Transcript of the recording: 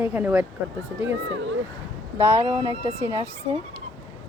এখানে ওয়েট করতেছে, ঠিক আছে। দারুণ একটা সিন আসছে।